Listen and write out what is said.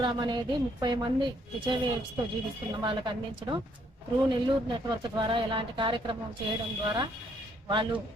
అనేది 30 మంది HIV ఎయిడ్స్తో జీవిస్తున్న వాళ్ళకి అందించడం, త్రూ నెల్లూరు నెట్వర్క్ ద్వారా ఇలాంటి కార్యక్రమం చేయడం ద్వారా వాళ్ళు.